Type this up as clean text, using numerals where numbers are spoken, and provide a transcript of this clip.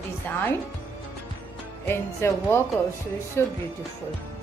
Design, and the work also is so beautiful.